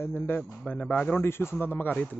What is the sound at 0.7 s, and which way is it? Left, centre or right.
Speech, left.